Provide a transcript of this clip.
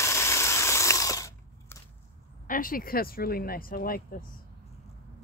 Actually cuts really nice. I like this.